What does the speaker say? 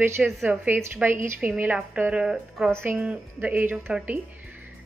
Which is faced by each female after crossing the age of 30.